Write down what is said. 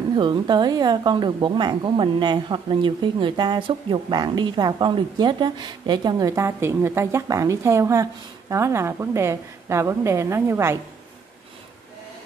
Hưởng tới con đường bổn mạng của mình nè, hoặc là nhiều khi người ta xúi giục bạn đi vào con đường chết á, để cho người ta tiện người ta dắt bạn đi theo ha. Đó là vấn đề nó như vậy.